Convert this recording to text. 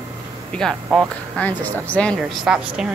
We got all kinds of stuff. Xander, stop staring.